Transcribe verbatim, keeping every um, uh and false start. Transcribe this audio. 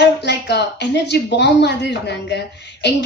Like energy bomb மாதிரி இருந்தாங்க. எங்க.